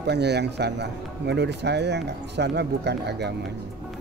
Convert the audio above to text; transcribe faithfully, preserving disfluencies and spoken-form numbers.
Apanya yang salah? Menurut saya yang salah bukan agamanya.